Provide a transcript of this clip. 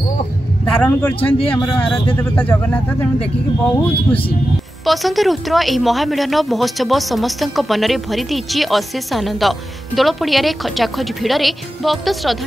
ଧାରଣ କରିଛନ୍ତି ଆମର ଆରାଧ୍ୟ ଦେବତା ଜଗନ୍ନାଥ। ତେଣୁ ଦେଖିକି ବହୁତ ଖୁସି। ବସନ୍ତ ଋତୁର ଏହି ମହାମିଳନ ମହୋତ୍ସବ ସମସ୍ତଙ୍କ ମନରେ ଭରିଦେଇଛି ଅଶେଷ ଆନନ୍ଦ। ଦୋଳପଡ଼ିଆରେ ଖଚାଖଚ ଭିଡ଼ରେ ଭକ୍ତ ଶ୍ରଦ୍ଧାଳୁ।